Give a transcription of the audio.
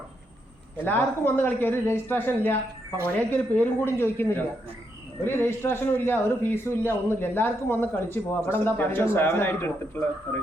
എല്ലാവർക്കും വന്ന് കളിക്കാം. ഒരു രജിസ്ട്രേഷൻ ഇല്ല, ഒരേക്കൊരു പേരും കൂടി ചോദിക്കുന്നില്ല. ഒരു രജിസ്ട്രേഷനും ഇല്ല, ഒരു ഫീസും ഇല്ല, ഒന്നുമില്ല. എല്ലാവർക്കും വന്ന് കളിച്ച് പോവാം. അവിടെ എന്താ പറയുന്നത് മനസ്സിലാക്കി പോവാം. എടുത്തിട്ടുള്ള ഒരു.